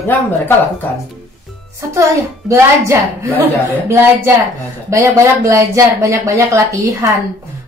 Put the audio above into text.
Mereka lakukan. Satu aja, belajar. Belajar ya. Belajar. Belajar. Banyak-banyak belajar, banyak-banyak latihan.